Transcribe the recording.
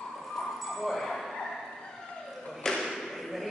Boy. Okay, are you ready?